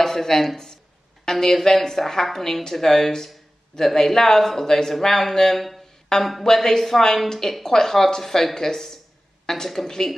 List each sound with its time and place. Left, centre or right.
0.0 s a woman's voice: centre
6.1 s a woman's voice: left